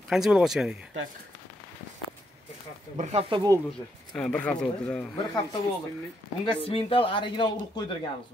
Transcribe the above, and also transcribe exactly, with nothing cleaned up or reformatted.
Qancha bo'ldi qochganiga? Так. Bir hafta bo'ldi уже. Ha, bir hafta bo'ldi. Bir hafta bo'ldi. Unga simental original urug' qo'ydirganmiz.